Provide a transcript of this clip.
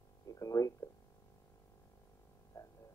You can read them. And